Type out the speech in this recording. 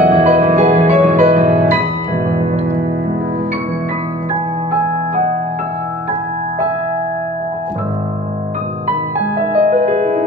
(no speech)